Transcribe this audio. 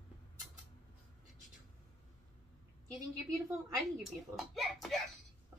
Do you think you're beautiful? I think you're beautiful. Yes.